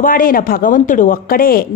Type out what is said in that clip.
వాడైన భగవంతుడు ఒక్కడే.